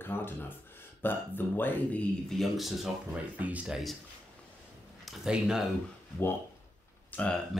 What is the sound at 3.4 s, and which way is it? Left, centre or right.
Speech, centre.